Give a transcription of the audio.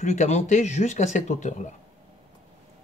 Plus qu'à monter jusqu'à cette hauteur-là.